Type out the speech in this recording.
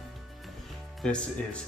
This is